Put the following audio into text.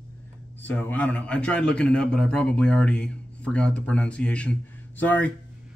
So, I don't know. I tried looking it up, but I probably already forgot the pronunciation. Sorry.